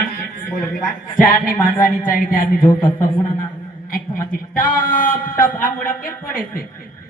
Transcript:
બોલો વિવાન. જ્યારની માંડવાની ચાવી ત્યારની જોઉં તો સગુણાના આંખોમાંથી ટપ ટપ આંગળા કેમ પડે છે?